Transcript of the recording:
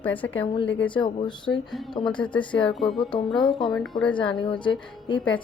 প্যাঁচা কেমন লেগেছে অবশ্যই তোমাদের সাথে শেয়ার করব। তোমরাও কমেন্ট করে জানিও যে এই প্যাঁচা।